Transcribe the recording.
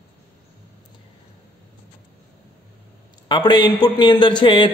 આપણે ઇનપુટની અંદર છે એ.